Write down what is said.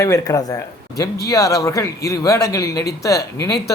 வரவேற்கிறது. எம்ஜிஆர் அவர்கள் இரு வேடங்களில் நடித்த நினைத்த.